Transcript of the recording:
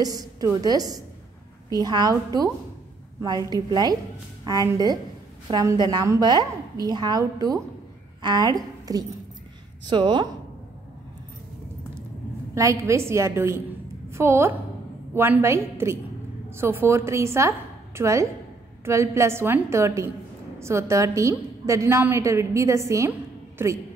This to this we have to multiply, and from the number we have to add 3. So likewise we are doing 4 1 by 3. So 4 3s are 12, 12 plus 1 13. So 13, the denominator will be the same, 3.